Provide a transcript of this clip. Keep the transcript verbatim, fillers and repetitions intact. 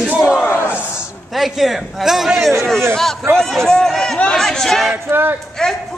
For us. Thank you. Thank you. Check. Check.